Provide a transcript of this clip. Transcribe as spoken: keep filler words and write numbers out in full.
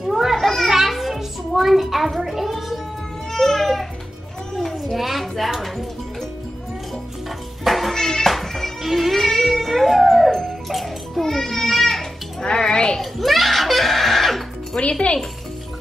You know what the fastest one ever is? Yeah. That one. All right. What do you think?